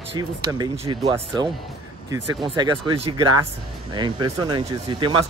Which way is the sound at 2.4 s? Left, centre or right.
Centre.